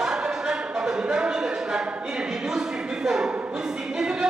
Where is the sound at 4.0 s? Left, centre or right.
Centre.